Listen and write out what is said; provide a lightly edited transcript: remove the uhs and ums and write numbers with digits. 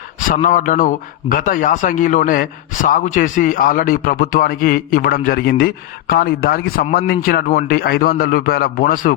సన్నవడ్లను గత యాసంగిలోనే సాగు చేసి ఆల్రెడీ ప్రభుత్వానికి ఇవ్వడం జరిగింది. కానీ దానికి సంబంధించినటువంటి 500 రూపాయల బోనస్.